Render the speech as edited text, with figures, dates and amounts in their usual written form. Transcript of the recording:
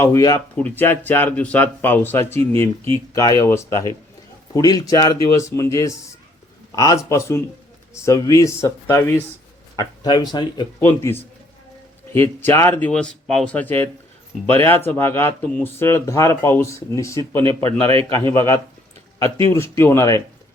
पाहूया पुढच्या 4 दिवसात पावसाची नेमकी काय अवस्था आहे. पुढील 4 दिवस म्हणजे आजपासून 26, 27, 28 आणि 29 हे 4 दिवस पावसाचे आहेत. बऱ्याच भागात मुसळधार पाऊस निश्चितपणे पडणार आहे. काही भागात अतिवृष्टी होणार आहे.